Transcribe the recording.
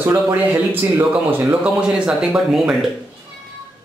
Pseudopodia helps in locomotion. Locomotion is nothing but movement.